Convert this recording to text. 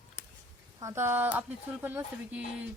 आता आपली चूल पण मस्तपैकी.